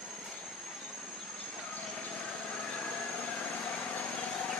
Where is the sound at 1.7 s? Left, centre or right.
Left.